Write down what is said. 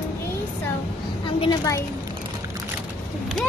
So I'm gonna buy this.